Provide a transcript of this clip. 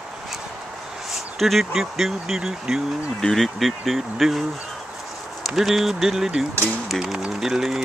Do do do do do do do do do do do do. Do do diddly do do do diddly.